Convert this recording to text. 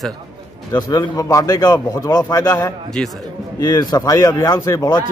Sir dustbin बांटने का बहुत बड़ा फायदा है। जी सर। ये सफाई अभियान से बड़ा।